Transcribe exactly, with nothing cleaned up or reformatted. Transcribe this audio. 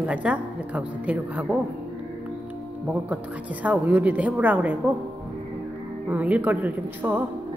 가자 이렇게 하고서 데려가고 먹을 것도 같이 사오고 요리도 해보라 그러고 어, 일거리를 좀 주어.